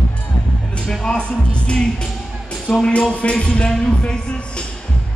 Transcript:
And it's been awesome to see so many old faces and new faces.